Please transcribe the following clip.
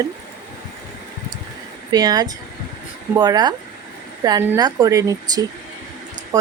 পেঁয়াজ বড়া রান্না করে নিচ্ছি।